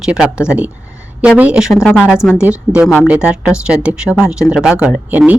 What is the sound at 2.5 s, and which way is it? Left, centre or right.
Speech, right.